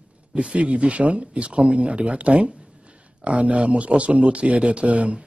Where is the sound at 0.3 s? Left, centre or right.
Right.